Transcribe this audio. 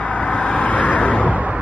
(no speech)